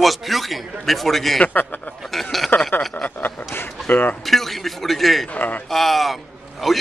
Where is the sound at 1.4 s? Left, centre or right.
Left.